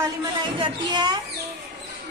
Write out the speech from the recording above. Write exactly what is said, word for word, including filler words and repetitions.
दिवाली मनाई जाती है?